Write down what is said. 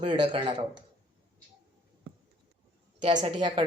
बिरडं करणार आहोत. त्यासाठी ह्या.